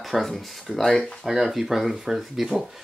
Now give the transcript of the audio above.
Presents, because I got a few presents for some people.